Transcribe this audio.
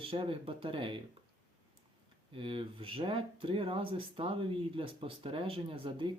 Дешевих батарейок. Вже три рази ставив її для спостереження за дикими.